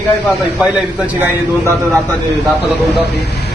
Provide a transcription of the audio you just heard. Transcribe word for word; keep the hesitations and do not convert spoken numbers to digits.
गाय पाहता, पहिल्या विताची गाय आहे, दोन दात, दाताचे दाताला दोन दाते.